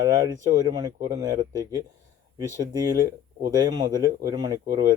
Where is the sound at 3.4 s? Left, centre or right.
Centre.